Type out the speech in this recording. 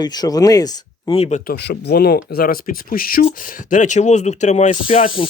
Що вниз, нібито, щоб воно зараз підспущу. До речі, воздух тримає з п'ятниці.